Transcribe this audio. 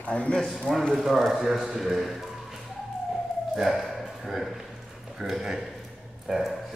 I missed one of the dogs yesterday. Yeah, good, good, hey, back.